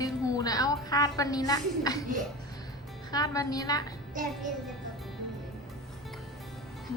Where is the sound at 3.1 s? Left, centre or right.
Centre.